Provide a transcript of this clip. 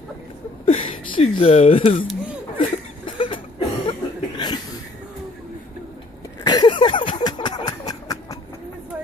She just.